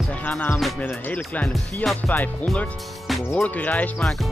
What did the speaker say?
Wij gaan namelijk met een hele kleine Fiat 500 een behoorlijke reis maken.